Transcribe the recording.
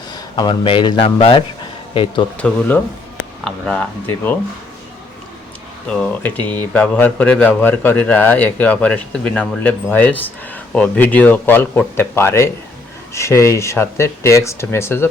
আমার mail number, এই তথ্যগুলো আমরা দেব। তো এটি ব্যবহার করে ব্যবহারকারীরা একে অপরের সাথে বিনামূল্যে ভয়েস ও ভিডিও কল করতে পারে, সেই সাথে টেক্সট মেসেজও।